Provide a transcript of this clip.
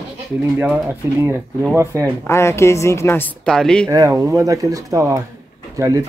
Filhinho dela, a filhinha, criou uma fêmea. Ah, é aquelezinho que tá ali? É, uma daqueles que tá lá. Que ali.